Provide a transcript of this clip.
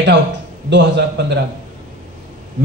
Out 2015 में।